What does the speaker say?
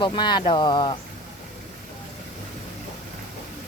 บ่มาดอก